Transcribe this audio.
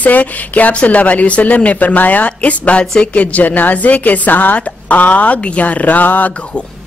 है कि आप सल्लल्लाहु अलैहि वसल्लम ने फरमाया इस बात से कि जनाजे के साथ आग या राग हो।